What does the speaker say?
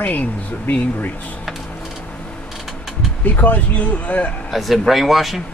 Brains being greased. Because you... As in brainwashing?